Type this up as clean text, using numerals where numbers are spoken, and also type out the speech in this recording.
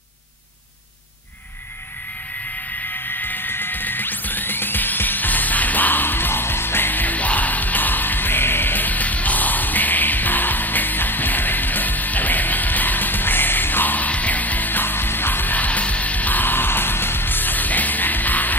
(no speech)